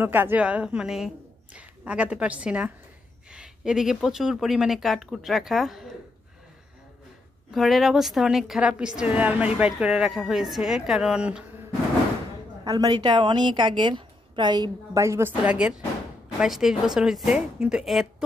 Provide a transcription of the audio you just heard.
কাজে মানে আগাতে পারছি না। এদিকে প্রচুর পরিমাণে কাঠকুট রাখা, ঘরের অবস্থা অনেক খারাপ। স্টিলের আলমারি বাইর করে রাখা হয়েছে, কারণ আলমারিটা অনেক আগের, প্রায় 22 বছর আগের, 22-23 বছর হয়েছে, কিন্তু এত